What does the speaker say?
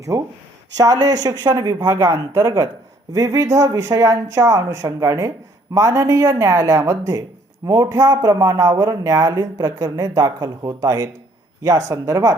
घेऊ. शालेय शिक्षण विभागाअंतर्गत विविध विषयांच्या अनुषंगाने माननीय न्यायालयामध्ये मोठ्या प्रमाणावर न्यायालयीन प्रकरणे दाखल होत आहेत. या संदर्भात.